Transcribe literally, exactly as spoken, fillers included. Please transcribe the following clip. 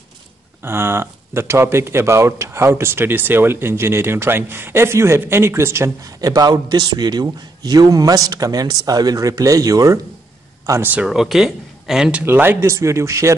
uh, the topic about how to study civil engineering drawing. If you have any question about this video, you must comment. I will reply your answer. Okay, and like this video, share.